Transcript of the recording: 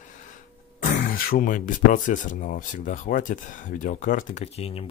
Шума беспроцессорного всегда хватит, видеокарты какие-нибудь.